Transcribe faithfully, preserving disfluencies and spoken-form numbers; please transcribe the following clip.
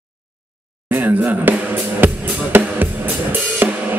Hands up.